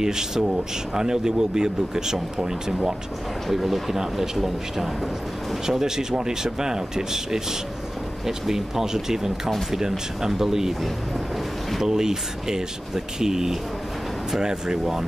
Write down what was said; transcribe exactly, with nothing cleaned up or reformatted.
His thoughts. I know there will be a book at some point in what we were looking at this lunchtime. So this is what it's about. It's, it's, it's being positive and confident and believing. Belief is the key for everyone.